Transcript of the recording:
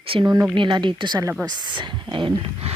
Sinunog nila dito sa labas. Ayun.